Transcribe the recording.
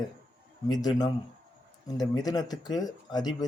மிதுனம். இந்த மிதுனத்துக்கு அதிபதி.